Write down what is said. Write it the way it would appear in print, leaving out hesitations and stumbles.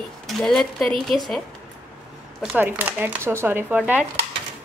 गलत तरीके से, but sorry for that, so sorry for that.